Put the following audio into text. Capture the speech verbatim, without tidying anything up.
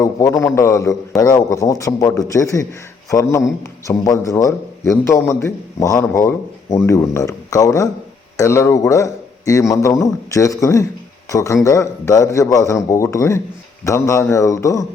పూర్ణమండలాలు అనగా ఒక సంవత్సరం పాటు చేసి స్వర్ణం సంపాదించిన వారు ఎంతోమంది మహానుభావులు ఉండి ఉన్నారు. కావున ఎల్లరూ కూడా ఈ మంత్రమును చేసుకుని సుఖంగా దారిద్ర్య బాధను పోగొట్టుకుని ధనధాన్యాలతో.